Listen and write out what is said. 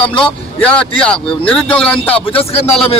ఇలా నిరుద్యోగులంతా భుజస్కంధాల మీద.